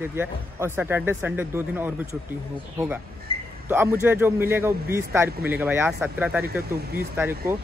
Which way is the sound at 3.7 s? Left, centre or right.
Centre.